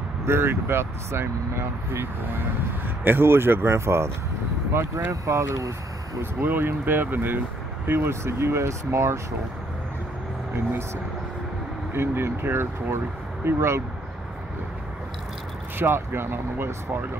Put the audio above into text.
Buried about the same amount of people in it. And who was your grandfather? My grandfather was William Bevenue. He was the U.S. Marshal in this Indian Territory. He rode shotgun on the West Fargo